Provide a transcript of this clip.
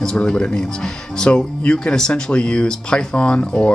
Is really what it means. So you can essentially use Python or